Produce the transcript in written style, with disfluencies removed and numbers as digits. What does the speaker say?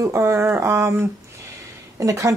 Are in the country.